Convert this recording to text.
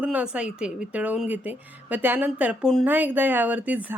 असा इथे वितळवून घेते व त्यानंतर पुन्हा एकदा ह्यावरती.